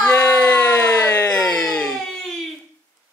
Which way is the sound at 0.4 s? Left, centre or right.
Centre.